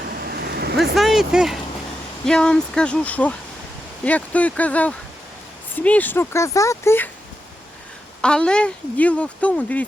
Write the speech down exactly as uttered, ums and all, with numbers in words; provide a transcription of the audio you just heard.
Ви знаєте, я вам скажу, що, як той казав, смішно казати, але діло в тому, дивіться,